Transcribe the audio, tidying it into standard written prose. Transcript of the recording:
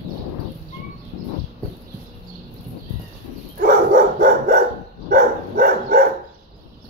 (no speech)